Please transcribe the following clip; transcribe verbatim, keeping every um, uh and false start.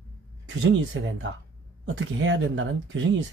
규정이 있어야 된다. 어떻게 해야 된다는 규정이 있어야